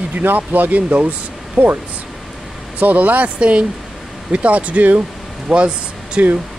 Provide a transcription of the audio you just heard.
You do not plug in those ports. So the last thing we thought to do was to